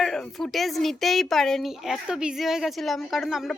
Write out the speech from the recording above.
Footage নিতেই পারেনি, এত বিজি হয়ে গেছিলাম, কারণ আমরা।